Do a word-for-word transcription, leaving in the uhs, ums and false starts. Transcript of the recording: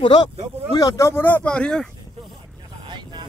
Doubled up. We are doubled up out here.